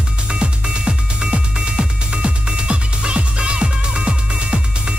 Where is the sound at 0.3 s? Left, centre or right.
Right.